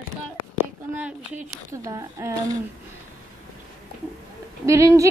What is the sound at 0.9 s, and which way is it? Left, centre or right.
A woman's voice, centre.